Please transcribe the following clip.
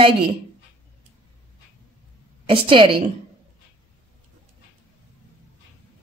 जाएगी? स्टेयरिंग।